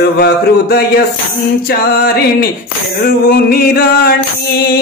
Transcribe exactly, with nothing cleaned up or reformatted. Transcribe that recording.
సర్వహృదయ సంచారిణి శర్వుని రాణి.